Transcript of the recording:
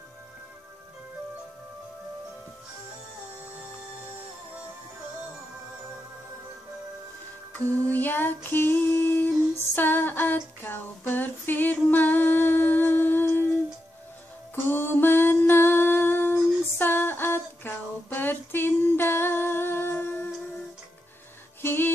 Ku yakin saat Kau berfirman, ku menang saat Kau bertindak.